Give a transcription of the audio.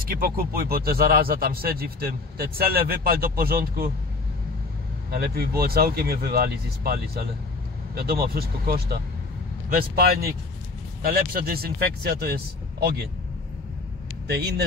Pokupuj, bo te zaraza tam siedzi w tym. Te cele wypal do porządku. Najlepiej by było całkiem je wywalić i spalić, ale wiadomo, wszystko koszta. Bezpalnik. Najlepsza dezynfekcja to jest ogień. Te inne